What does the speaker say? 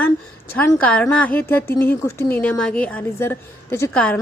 छान कारणं आहेत ह्या तिन्ही गोष्टी नेण्यामागे आणि जर त्याची कारणं.